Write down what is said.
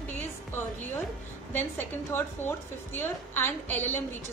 Days earlier than second, third, fourth, fifth year, and LLM reaches.